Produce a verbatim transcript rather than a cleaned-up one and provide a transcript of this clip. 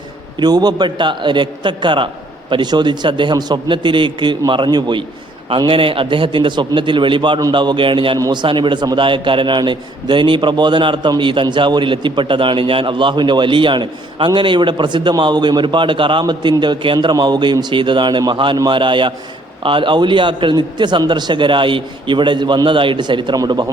രൂപപ്പെട്ട രക്തക്കറ പരിശോധിച്ച് അദ്ദേഹം സ്വപ്നത്തിലേക്ക് മറഞ്ഞുപോയി. അങ്ങനെ അദ്ദേഹത്തിന്റെ സ്വപ്നത്തിൽ വെളിപാടുണ്ടാവുകയാണ്, ഞാൻ മൂസാ നബിയുടെ സമുദായക്കാരനാണ്, ദീനീ പ്രബോധനാർത്ഥം ഈ തഞ്ചാവൂരിൽ എത്തിപ്പെട്ടതാണ്, ഞാൻ അള്ളാഹുവിന്റെ വലിയാണ്. അങ്ങനെ ഇവിടെ പ്രസിദ്ധമാവുകയും ഒരുപാട് കറാമത്തിന്റെ കേന്ദ്രമാവുകയും ചെയ്തതാണ്. മഹാന്മാരായ ഔലിയാക്കൾ നിത്യസന്ദർശകരായി ഇവിടെ വന്നതായിട്ട് ചരിത്രമുണ്ട്. ബഹു.